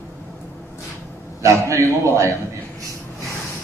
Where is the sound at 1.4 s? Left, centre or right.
Right.